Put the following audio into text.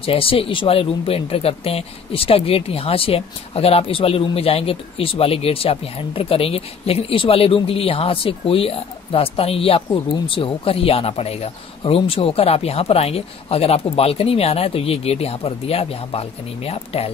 जैसे इस वाले रूम पे एंटर करते हैं, इसका गेट यहाँ से है। अगर आप इस वाले रूम में जाएंगे तो इस वाले गेट से आप यहाँ एंटर करेंगे, लेकिन इस वाले रूम के लिए यहाँ से कोई रास्ता नहीं, ये आपको रूम से होकर ही आना पड़ेगा। रूम से होकर आप यहाँ पर आएंगे। अगर आपको बालकनी में आना है तो ये गेट यहाँ पर दिया, आप यहाँ बालकनी में आप टहल।